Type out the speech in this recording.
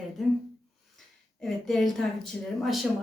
Verdim. Evet değerli takipçilerim, aşama.